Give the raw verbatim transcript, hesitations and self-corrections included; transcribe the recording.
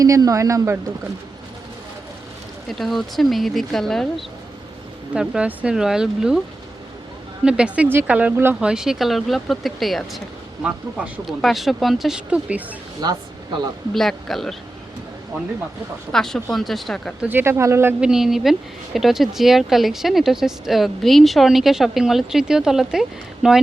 তিনের নয় নাম্বার দোকান। এটা হচ্ছে মেহেদি কালার, তারপর আছে রয়্যাল ব্লু, মানে বেসিক যে কালারগুলো হয় সেই কালারগুলো প্রত্যেকটাই আছে। মাত্র পাঁচশো পঞ্চাশ। পাঁচশো পঞ্চাশ two piece. Last colour. Black colour. Only মাত্র পাঁচশো। পাঁচশো পঞ্চাশ টাকা। তো যেটা ভালো লাগবে নিয়ে নেবেন। এটা হচ্ছে জেআর কালেকশন। এটা হচ্ছে গ্রিন স্বর্ণিকা শপিং মলের তৃতীয় তলাতে নয়।